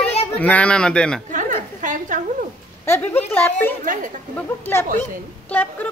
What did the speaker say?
ନା ନା ନା, ଦେ ନା। ଖାଇବାକୁ ଚାହୁଁନୁ? ଏ ବାବୁ, କ୍ଲାପିଂ, ବାବୁ, କ୍ଲାପିଂ, କ୍ଲାପ୍ କର।